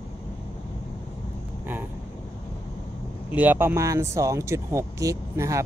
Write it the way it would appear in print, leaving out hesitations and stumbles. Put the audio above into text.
เหลือประมาณ 2.6 กิกนะครับ